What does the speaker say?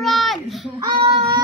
Run!